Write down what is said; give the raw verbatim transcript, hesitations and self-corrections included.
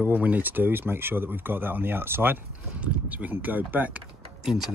All we need to do is make sure that we've got that on the outside, so we can go back into